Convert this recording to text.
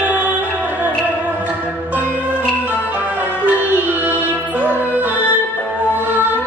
你只